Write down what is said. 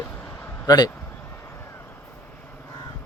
Ready.